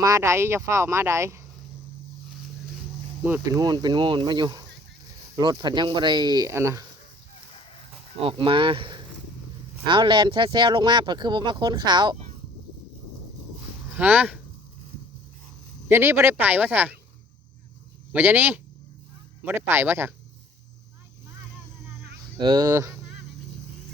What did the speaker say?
มาใด อย่าฟ้าวมาใด มืดเป็นโฮนเป็นโฮนมาอยู่ รถผัดยังบ่ได้อันนะ ออกมา เอาแล่นแซวๆ ลงมา ผัดคือบ่มาขนข้าว ฮะ ยายนี้บ่ได้ไปวะซะ บ่ยายนี้ บ่ได้ไปวะซะ เออ